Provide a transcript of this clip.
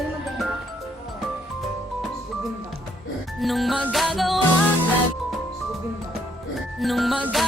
Nung magagawa. Nung magagawa.